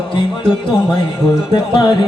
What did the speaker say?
কিন্তু তোমায় বলতে পারি।